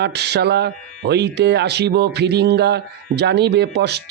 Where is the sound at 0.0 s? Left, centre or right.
Right.